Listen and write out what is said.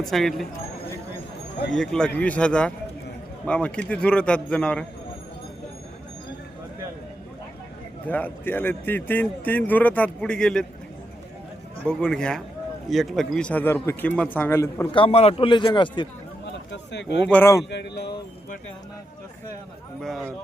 सांगितले 1,20,000. मामा, किती झुरत आहात जनावर? त्याला ती तीन तीन धुरत हात पुढे गेलेत. बघून घ्या, 1,20,000 रुपये किंमत सांगायलेत, पण कामाला टोले जंग असतील उभं राहून. बर.